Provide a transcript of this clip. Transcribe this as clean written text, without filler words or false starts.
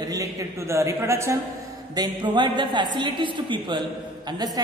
Related to the reproduction, then provide the facilities to people, understand.